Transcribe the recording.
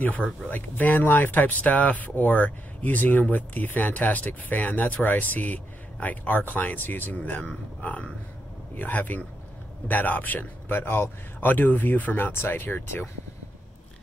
For like van life type stuff, or using them with the Fantastic Fan. That's where I see like our clients using them, having that option. But I'll do a view from outside here too.